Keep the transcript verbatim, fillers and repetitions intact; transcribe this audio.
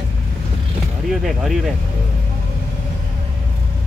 हरियो ब्याग, हरियो ब्याग।